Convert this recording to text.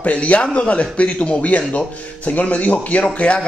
Peleando en el espíritu, moviendo, el Señor me dijo: quiero que haga.